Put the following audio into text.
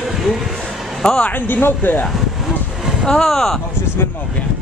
عندي موقع. شو اسم الموقع؟